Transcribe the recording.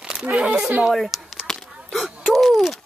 Maybe small. Two!